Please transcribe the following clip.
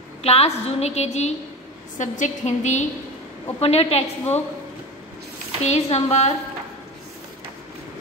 Class Junior KG, subject Hindi. Open your textbook, page number.